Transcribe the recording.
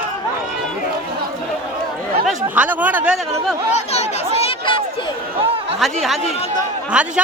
বেশ ভালো ঘোড়াটা বেড়ে গেল গো। হাজি হাজি হাজি।